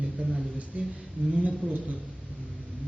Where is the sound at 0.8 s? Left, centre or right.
Right.